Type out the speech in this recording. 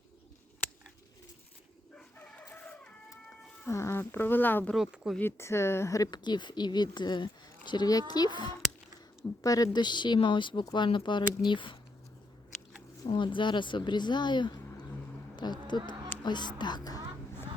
Провела обробку від грибків і від черв'яків перед дощима, ось буквально пару днів. От, зараз обрізаю. Так, тут ось так.